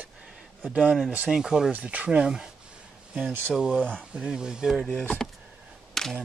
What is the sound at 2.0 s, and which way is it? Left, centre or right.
Speech, centre.